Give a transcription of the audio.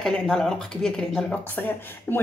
كان عندها العنق كبير، كان عندها العنق صغير. المهم.